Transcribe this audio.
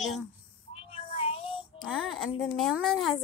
Ah, and the mailman has